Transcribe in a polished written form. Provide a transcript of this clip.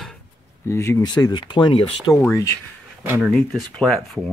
As you can see, there's plenty of storage underneath this platform.